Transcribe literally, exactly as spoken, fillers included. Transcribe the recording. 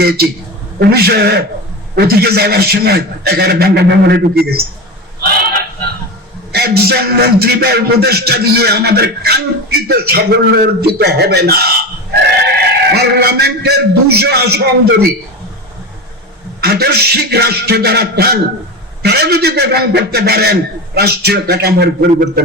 পেয়েছি। উনি সহ ওদিকে যাওয়ার সময় একেবারে বঙ্গভবনে ঢুকে গেছে। একজন মন্ত্রী বা উপদেষ্টা দিয়ে আমাদের কাঙ্ক্ষিত সাফল্য অর্জিত হবে না। পার্লামেন্টের দুশো আসন যদি আদর্শিক রাষ্ট্র যারা চান, তারা যদি গঠন করতে পারেন, রাষ্ট্রীয় কাঠামোর পরিবর্তন।